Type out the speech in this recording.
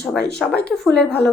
সবাইকে ফুলের ভালো।